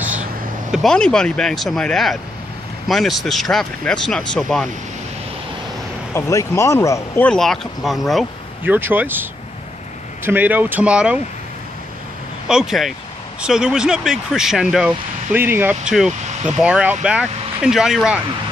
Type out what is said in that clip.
The Bonny Bonny Banks, I might add, minus this traffic, that's not so bonny, of Lake Monroe or Loch Monroe, your choice. Tomato, tomato. Okay, so there was no big crescendo leading up to the bar out back and Johnny Rotten.